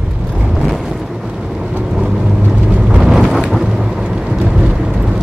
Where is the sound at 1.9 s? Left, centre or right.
Centre.